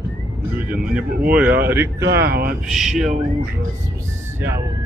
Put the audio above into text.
Люди, ну не... Ой, а река вообще ужас. Вся.